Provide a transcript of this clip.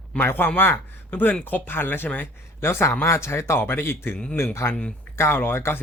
หมายความว่าเพื่อนๆครบพันแล้วใช่ไหม แล้วสามารถใช้ต่อไปได้อีกถึง 1,990